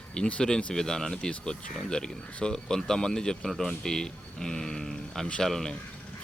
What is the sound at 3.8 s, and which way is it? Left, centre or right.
Speech, centre.